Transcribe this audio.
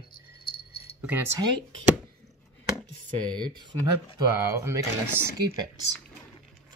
We're going to take the food from her bowl and we're going to scoop it.